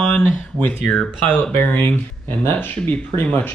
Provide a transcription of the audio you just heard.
On with your pilot bearing, and that should be pretty much